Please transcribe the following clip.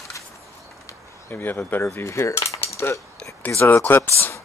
Maybe you have a better view here, but these are the clips.